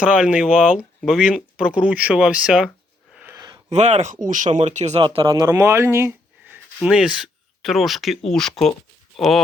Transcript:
Тральний вал, бо він прокручувався. Верх уш амортизатора нормальні. Низ трошки ушко.